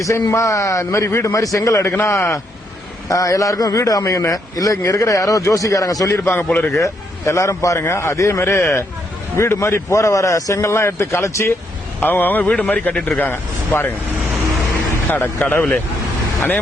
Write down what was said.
டிசைன்மா இந்த மாதிரி வீடு மாதிரி செங்கல் அடுக்குனா எல்லாருக்கும் வீடு அமையும்னு. இல்ல இங்க இருக்கிற யாரோ ஜோசிக்காரங்க சொல்லியிருப்பாங்க போல இருக்கு. எல்லாரும் பாருங்க, அதே மாதிரி வீடு மாதிரி போற வர செங்கல்லாம் எடுத்து கலைச்சி அவங்க அவங்க வீடு மாதிரி கட்டிட்டு இருக்காங்க பாருங்க. அட கடவுளே. அநேகமா.